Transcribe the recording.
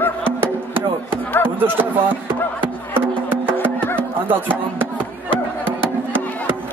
Jo, und der Stefan an der Drum.